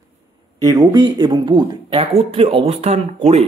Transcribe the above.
এই রবি এবং বুধ একত্রে অবস্থান করে।